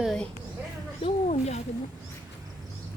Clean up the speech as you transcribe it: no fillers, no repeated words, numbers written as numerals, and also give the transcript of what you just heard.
เลย นู่นยาวไปนู่น